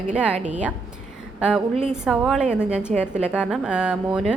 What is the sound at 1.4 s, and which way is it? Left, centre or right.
A woman's voice, centre.